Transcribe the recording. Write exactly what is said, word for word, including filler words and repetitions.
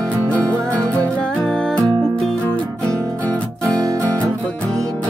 Nawawala unti-unti ang pag-ibig.